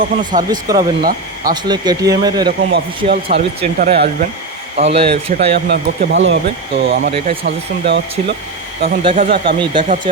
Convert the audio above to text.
কখনো সার্ভিস করাবেন না, আসলে কেটিএমের এরকম অফিসিয়াল সার্ভিস সেন্টারে আসবেন, তাহলে সেটাই আপনার পক্ষে ভালো হবে। তো আমার এটাই সাজেশন দেওয়ার ছিল। তখন দেখা যাক, আমি দেখাচ্ছি।